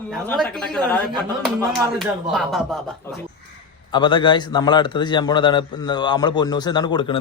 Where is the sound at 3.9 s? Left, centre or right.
Centre.